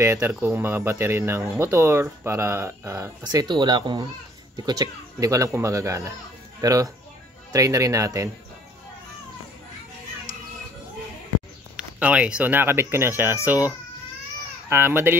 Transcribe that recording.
Better kung mga battery ng motor para kasi ito wala akong, di ko check, di ko alam kung magagana. Pero try na rin natin. Okay, so nakakabit ko na siya. So madali.